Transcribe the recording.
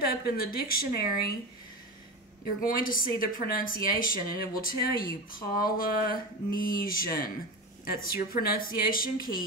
Up in the dictionary, you're going to see the pronunciation, and it will tell you Polynesian. That's your pronunciation key.